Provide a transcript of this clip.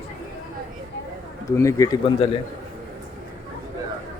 दोन्ही गेटी बंद झाले.